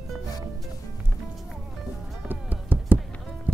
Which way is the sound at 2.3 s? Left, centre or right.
Right.